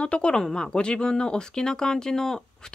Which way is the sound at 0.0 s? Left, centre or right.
Centre.